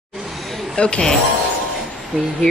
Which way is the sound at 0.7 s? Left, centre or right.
Left.